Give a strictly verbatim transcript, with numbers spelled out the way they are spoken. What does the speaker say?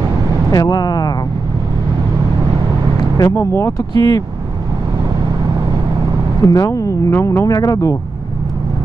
Ela é uma moto que não, não, não me agradou.